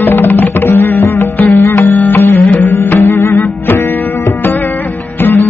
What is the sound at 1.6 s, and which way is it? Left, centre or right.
Music, left.